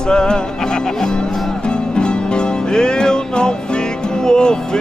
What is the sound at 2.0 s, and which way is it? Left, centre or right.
Music, left.